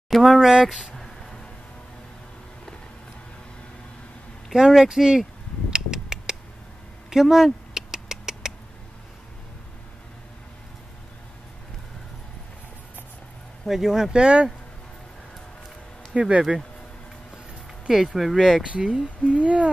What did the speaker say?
Come on, Rex. Come on, Rexy. Come on. What, you want up there? Here, baby. There's my Rexy. Yeah.